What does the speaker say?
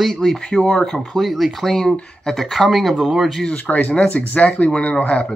Completely pure, completely clean at the coming of the Lord Jesus Christ. And that's exactly when it'll happen.